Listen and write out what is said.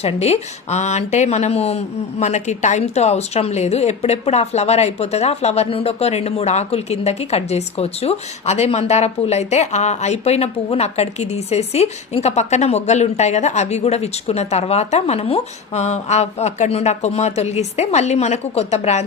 అండి. అంటే మనకి టైంతో అవసరం లేదు, ఎప్పుడెప్పుడు ఆ ఫ్లవర్ అయిపోతుందో ఆ ఫ్లవర్ నుండి ఒక 2-3 ఆకులు కిందకి కట్ చేసుకోవచ్చు. అదే మందార పూలు అయితే ఆ అయిపోయిన పువ్వును అక్కడికి తీసేసి ఇంకా పక్కన మొగ్గలు ఉంటాయి కదా, అవి కూడా విచ్చుకున్న తర్వాత మనము అక్కడ నుండి ఆ కొమ్మ తొలగిస్తే మళ్ళీ మనకు కొత్త బ్రాంచ్.